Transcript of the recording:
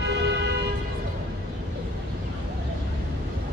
(no speech)